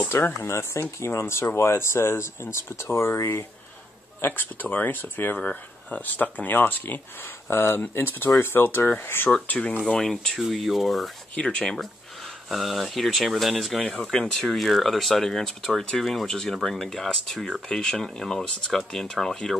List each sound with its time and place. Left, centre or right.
0.1 s speech: left
4.2 s speech: left
5.4 s speech: left
7.4 s speech: left
9.6 s speech: centre
10.5 s speech: centre
11.3 s speech: centre
11.6 s speech: centre
12.4 s speech: centre
17.6 s speech: centre